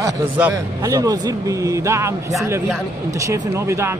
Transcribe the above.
بالظبط. هل الوزير بيدعم حسين لبيب؟ انت شايف ان هو بيدعم؟